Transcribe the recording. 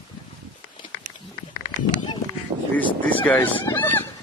These guys.